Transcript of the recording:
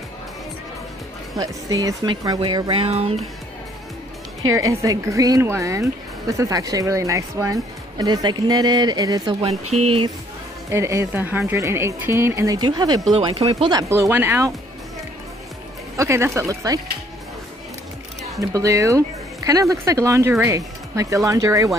Let's see, let's make my way around. Here is a green one. This is actually a really nice one. It is like knitted. It is a one piece. It is 118, and they do have a blue one. Can we pull that blue one out? Okay, that's what it looks like. The blue kind of looks like lingerie, like the lingerie one.